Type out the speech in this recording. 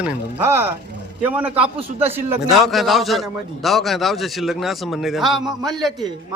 नाही ना तुमचं? हा, ते म्हण कापूस सुद्धा शिल्लक नाही आमच्या दवाखान्यात औषध दवाखान्यामध्ये. दवाखान्यात औषध शिल्लक नाही असं म्हणणं आहे हा, त्यांचं. म्हणले ते.